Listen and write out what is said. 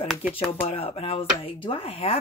Better get your butt up. And I was like, do I have